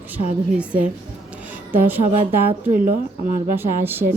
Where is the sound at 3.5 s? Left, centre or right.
Centre.